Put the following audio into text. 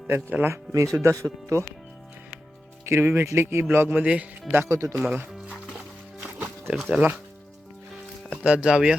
तर चला, मी सुद्धा शोधतो. किरवी भेटली की ब्लॉगमध्ये दाखवतो तुम्हाला. तर चला, आता जाऊया.